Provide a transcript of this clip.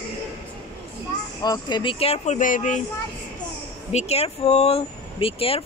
Okay, be careful, baby. Be careful. Be careful.